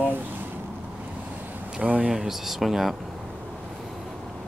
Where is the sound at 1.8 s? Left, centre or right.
Right.